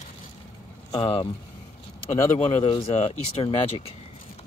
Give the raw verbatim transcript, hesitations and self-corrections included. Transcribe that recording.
Um, another one of those uh, Eastern Magic.